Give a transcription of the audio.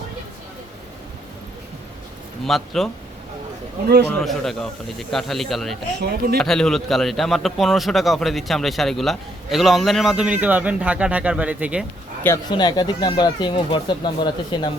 মাত্র 1500 টাকা অফার। এই যে কাঠালি কালার, এটা কাঠালি হলুদ কালার, এটা মাত্র 1500 টাকা অফারে দিচ্ছি আমরা এই শাড়িগুলা। এগুলো অনলাইনের মাধ্যমে নিতে পারবেন ঢাকা, ঢাকার বাইরে থেকে। ক্যাপশনে একাধিক নাম্বার আছে, imo WhatsApp number আছে, সেই নাম্বার।